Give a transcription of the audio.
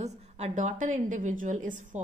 A daughter individual is